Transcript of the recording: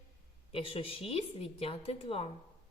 Якщо 6 відняти 2.